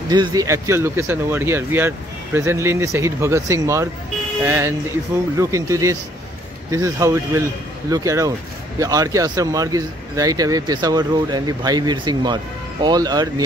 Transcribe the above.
This is the actual location over here. We are presently in the Shaheed Bhagat Singh Marg, and if you look into this, this is how it will look around. The RK Ashram Marg is right away, Peshawar Road and the Bhai Veer Singh Marg. All are near.